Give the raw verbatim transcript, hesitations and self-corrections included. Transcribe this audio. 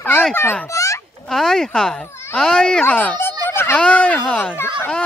আয় হায় আয় হায় আয় হায় আয় হায়।